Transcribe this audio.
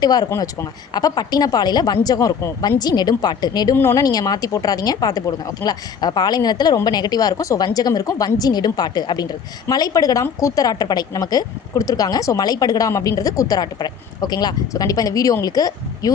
நெகட்டிவாக இருக்கும்னு வச்சுக்கோங்க. அப்போ பட்டினப்பாலையில் வஞ்சகம் இருக்கும். வஞ்சி நெடும்பாட்டு. நெடும்னோன்னா நீங்கள் மாற்றி போட்டுறாதீங்க, பார்த்து போடுங்க. ஓகேங்களா? பாலை நிலத்தில் ரொம்ப நெகட்டிவாக இருக்கும். ஸோ வஞ்சகம் இருக்கும், வஞ்சி நெடும்பாட்டு அப்படின்றது. மலைப்படுகடாம் கூத்தராற்றுப்படை நமக்கு கொடுத்துருக்காங்க. ஸோ மலைப்படுகடாம் அப்படின்றது கூத்தராற்றுப்படை. ஓகேங்களா? ஸோ கண்டிப்பாக இந்த வீடியோ உங்களுக்கு.